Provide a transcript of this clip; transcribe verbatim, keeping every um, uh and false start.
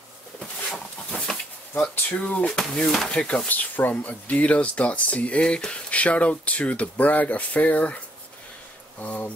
Got two new pickups from Adidas dot C A. Shout out to the Bragg Affair. Um,